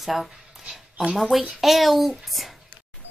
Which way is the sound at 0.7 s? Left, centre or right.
Centre.